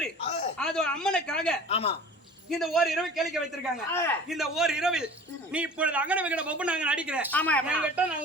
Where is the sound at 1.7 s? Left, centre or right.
Centre.